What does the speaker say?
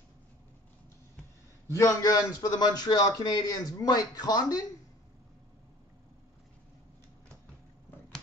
Young Guns for the Montreal Canadiens, Mike Condon.